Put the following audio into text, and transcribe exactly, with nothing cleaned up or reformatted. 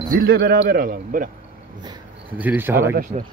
Zille beraber alalım, bırak. Zil inşallah gitmez.